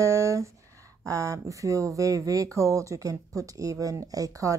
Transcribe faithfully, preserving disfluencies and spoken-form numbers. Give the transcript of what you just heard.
Um, if you're very, very cold, you can put even a card.